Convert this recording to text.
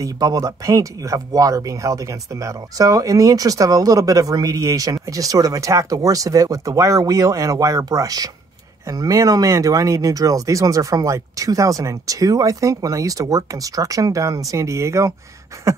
The bubbled up paint, you have water being held against the metal. So in the interest of a little bit of remediation, I just sort of attacked the worst of it with the wire wheel and a wire brush. And man, oh man, do I need new drills. These ones are from like 2002, I think, when I used to work construction down in San Diego.